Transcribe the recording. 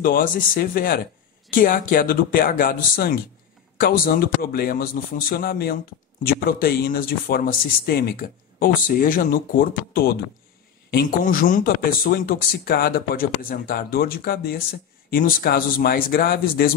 Acidose severa, que é a queda do pH do sangue, causando problemas no funcionamento de proteínas de forma sistêmica, ou seja, no corpo todo. Em conjunto, a pessoa intoxicada pode apresentar dor de cabeça e, nos casos mais graves,